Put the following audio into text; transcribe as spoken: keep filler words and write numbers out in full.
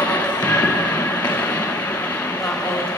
Not all.